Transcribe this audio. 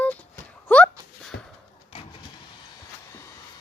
Hop.